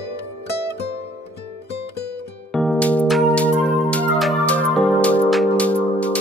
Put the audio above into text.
(no speech)